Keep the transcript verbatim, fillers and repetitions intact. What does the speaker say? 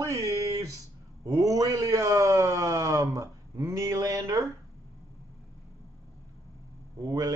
Leafs, William Nylander. William.